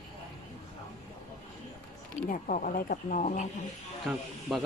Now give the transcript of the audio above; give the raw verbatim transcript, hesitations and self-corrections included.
อยากบอกอะไรกับน้องอะคะ ครับบอก